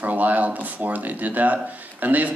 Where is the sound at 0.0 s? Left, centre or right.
Right.